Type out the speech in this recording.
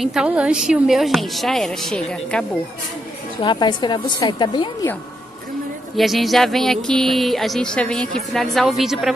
Então o lanche e o meu, gente, já era, chega, acabou. O rapaz foi lá buscar, ele tá bem ali, ó. E a gente já vem aqui finalizar o vídeo pra